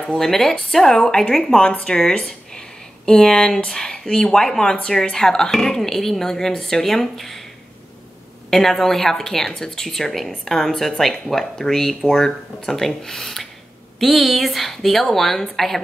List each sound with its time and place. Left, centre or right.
0.2 s speech: centre
8.5 s speech: centre